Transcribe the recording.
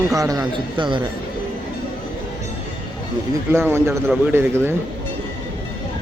காடு தான் சுத்த வர. இதுக்கெல்லாம் கொஞ்சம் இடத்துல வீடு இருக்குது.